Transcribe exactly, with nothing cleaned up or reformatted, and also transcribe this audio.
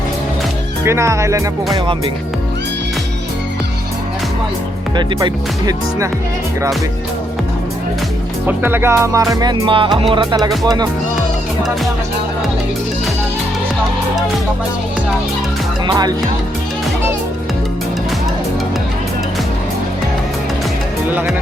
Kaya nakakailan na po kayo kambing? thirty-five heads na. Grabe. Pag talaga maramihan, makakamura talaga po, ano? Marami kasi ano, discount kapag sa isa. Ang mahal. Ang lalaki ng